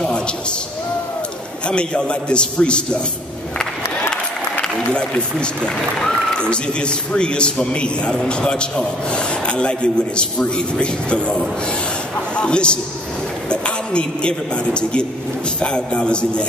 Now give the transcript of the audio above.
Charge us. How many of y'all like this free stuff? You like the free stuff? Because if it's free, it's for me. I don't know about y'all. I like it when it's free. Praise the Lord. Listen, but I need everybody to get $5 in your